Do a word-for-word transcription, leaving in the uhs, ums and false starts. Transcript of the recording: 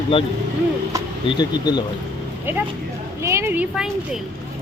লাগে। হুম। এইটা কি তেলে হয়? এটা প্লেন রিফাইন তেল।